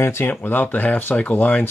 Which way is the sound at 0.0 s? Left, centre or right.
Left.